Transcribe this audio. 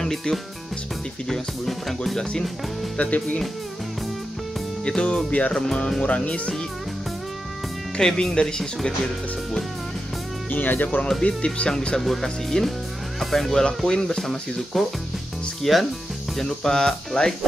Ditiup seperti video yang sebelumnya pernah gue jelasin, kita tiup ini. Itu biar mengurangi si crabbing dari si sugar glider tersebut. Ini aja kurang lebih tips yang bisa gue kasihin, apa yang gue lakuin bersama si Zuko. Sekian, jangan lupa like,